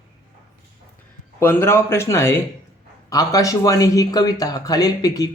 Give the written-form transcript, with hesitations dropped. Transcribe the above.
15वा प्रश्न आहे, आकाशवाणी ही कविता खालीलपैकी.